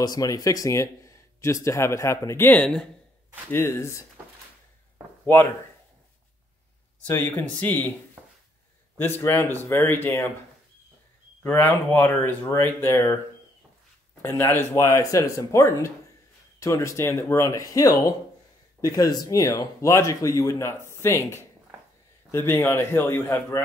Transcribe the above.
This money fixing it just to have it happen again is water. So you can see this ground is very damp. Groundwater is right there. And that is why I said it's important to understand that we're on a hill, because, you know, logically you would not think that being on a hill you would have